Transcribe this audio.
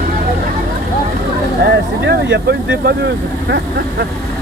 Eh, c'est bien, mais il n'y a pas une dépanneuse.